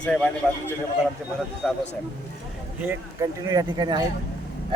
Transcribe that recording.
साहेब आणि बाजूचे जमादार आमचे भरत जाधव साहेब हे कंटिन्यू या ठिकाणी आहेत.